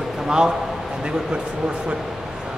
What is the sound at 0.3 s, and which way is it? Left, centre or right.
Speech, centre.